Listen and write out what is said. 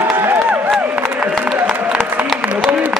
Team winner 2013, Logan.